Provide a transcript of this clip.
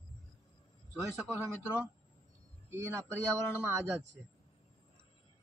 જોઈ શકો છો મિત્રો, એ એના પર્યાવરણમાં આઝાદ છે.